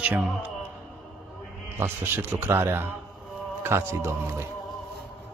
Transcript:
Ducem la sfârșit lucrarea casei Domnului.